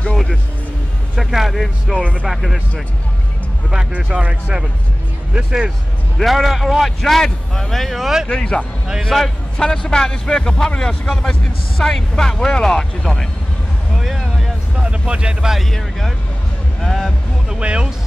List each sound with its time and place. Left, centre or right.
0.1 s music: centre
1.2 s a man's voice: centre
3.9 s speech: right
5.3 s speech: centre
6.1 s a man's voice: centre
8.0 s speech: centre
8.3 s speech: centre
9.1 s a man's voice: centre
9.6 s speech: centre
13.9 s vehicle: centre
14.8 s vehicle: right
15.6 s a man's voice: centre
16.8 s music: centre
17.6 s speech: right